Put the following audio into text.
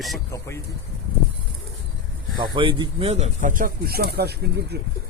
Ama kafayı dikmiyor da kaçak kuştan kaç gündür.